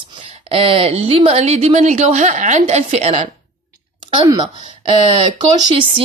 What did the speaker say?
اللي ديما نلقاوها عند الفئران. اما كولشيسين.